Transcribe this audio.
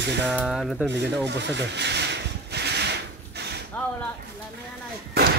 Medyo na ano doon, medyo naubos na doon. Ah, wala na yan ay.